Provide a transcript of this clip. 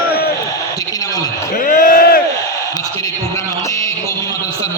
ঠিক কিনা বলেন? আজকের এই প্রোগ্রামে অনেক কওমি মাদ্রাসার।